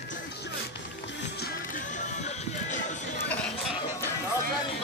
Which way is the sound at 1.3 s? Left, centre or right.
Left.